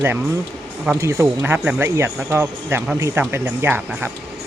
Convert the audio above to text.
แหลมความถี่สูงนะครับ แหลมละเอียดแล้วก็แหลมความถี่ต่ำเป็นแหลมหยาบนะครับ